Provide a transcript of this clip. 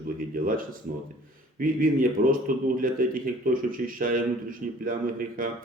Благі діла, чесноти. Він є просто дух для третіх, як той, що очищає внутрішні плями гріха.